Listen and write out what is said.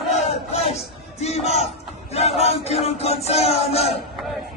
Brecht die Macht der Banken und Konzerne.